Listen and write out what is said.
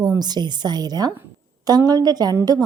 ഓം ശ്രീ സായിരാം. തങ്ങളുടെ രണ്ട്